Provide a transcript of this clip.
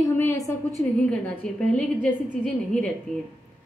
हमें ऐसा कुछ नहीं करना चाहिए, पहले जैसी चीज़ें नहीं रहती हैं।